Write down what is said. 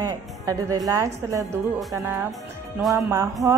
ᱟᱹᱰᱤ ᱨᱤᱞᱟᱠᱥ ᱛᱮᱞᱮ ᱫᱩᱲᱩᱵ ᱟᱠᱟᱱᱟ᱾ ᱱᱚᱣᱟ ᱢᱟᱦᱚᱞ᱾